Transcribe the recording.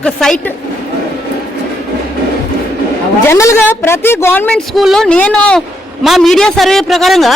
Site జనరల్గా ప్రతి government స్కూల్లో నేను మా మీడియా సర్వే ప్రకారంగా.